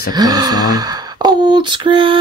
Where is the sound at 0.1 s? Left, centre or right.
Centre.